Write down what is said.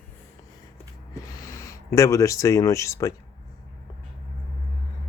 Де будеш цієї ночі спати?